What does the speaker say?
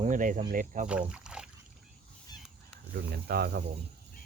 มือได้สำเร็จครับผม รุ่นกันต่อครับผม